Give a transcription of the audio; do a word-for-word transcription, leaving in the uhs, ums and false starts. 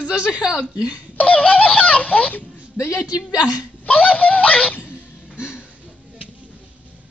Зажигалки. Да я тебя.